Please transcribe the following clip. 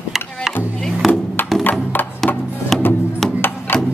Ready? Ready?